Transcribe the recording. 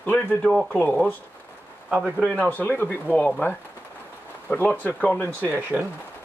Leave the door closed, have the greenhouse a little bit warmer, but lots of condensation.